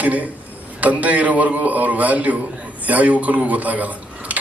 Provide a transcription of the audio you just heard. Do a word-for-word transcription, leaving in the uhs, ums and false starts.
ತಂದೆ ಇರೋವರೆಗೂ ಅವ್ರ ವ್ಯಾಲ್ಯೂ ಯಾವ ಯುವಕನಿಗೂ ಗೊತ್ತಾಗಲ್ಲ.